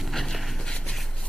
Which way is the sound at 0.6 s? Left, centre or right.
Centre.